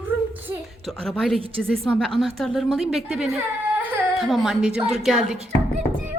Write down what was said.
Ki. Dur, arabayla gideceğiz Esma, ben anahtarlarımı alayım, bekle beni. Tamam anneciğim, dur geldik.